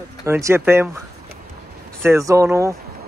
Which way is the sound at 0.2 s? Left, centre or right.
Centre.